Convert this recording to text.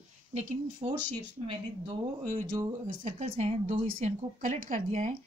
लेकिन 4 शेप्स में मैंने दो जो सर्कल्स हैं, दो हिस्से उनको कलर्ड कर दिया है।